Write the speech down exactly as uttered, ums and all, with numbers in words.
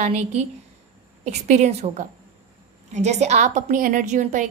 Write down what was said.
की एक्सपीरियंस होगा। जैसे आप अपनी एनर्जी उन पर।